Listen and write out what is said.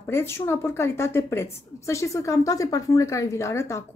Preț și un raport calitate-preț. Să știți că cam toate parfumurile care vi le arăt acum